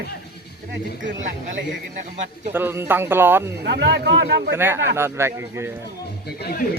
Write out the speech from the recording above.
Tentang telon. Kena not back iki.